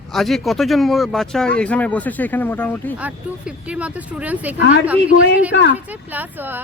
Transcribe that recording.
আজকে কতজন বাচ্চা এক্সামে বসেছে এখানে মোটামুটি? আর 250-র মতো স্টুডেন্টস এখানে আরবি গোয়েঙ্কা। প্লাস।